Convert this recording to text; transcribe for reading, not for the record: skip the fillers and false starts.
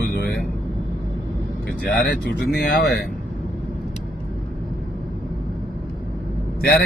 જોઈએ કે જ્યારે ચૂંટણી આવે ત્યારે.